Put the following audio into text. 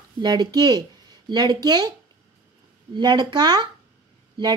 लड़के, लड़के, लड़का।